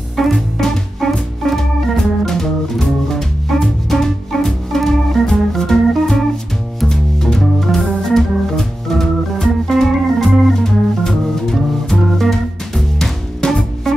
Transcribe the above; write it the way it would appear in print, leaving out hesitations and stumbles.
(no speech)